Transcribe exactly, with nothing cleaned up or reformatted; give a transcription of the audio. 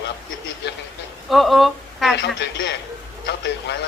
ครับติดๆอยู่ โอ้โอ้ค่ะ เขาถึงเรียกเขาถึงหวย